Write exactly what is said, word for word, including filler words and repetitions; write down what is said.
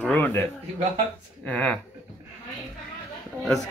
Ruined it. Fifty bucks. Yeah. Let's